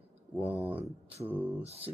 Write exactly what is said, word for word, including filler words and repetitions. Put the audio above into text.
One, two, three.